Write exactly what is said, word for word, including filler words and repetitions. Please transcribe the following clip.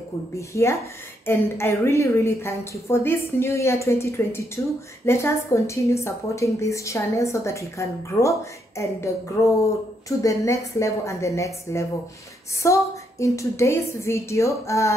Could be here. And I really, really thank you for this new year twenty twenty-two. Let us continue supporting this channel so that we can grow and uh, grow to the next level and the next level. So in today's video, uh,